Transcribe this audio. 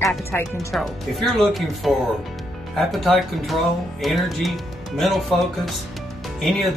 Appetite control. If you're looking for appetite control, energy, mental focus, any of